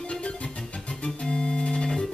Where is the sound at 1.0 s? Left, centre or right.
Left.